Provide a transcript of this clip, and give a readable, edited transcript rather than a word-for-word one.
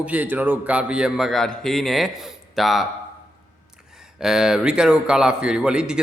ဖြစ်ကျွန်တော်တို့ Gabriel Magalhaes နဲ့ဒါRicardo Calafiori ပေါ့လေဒီ။